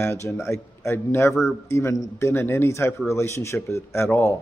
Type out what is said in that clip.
I'd never even been in any type of relationship at all.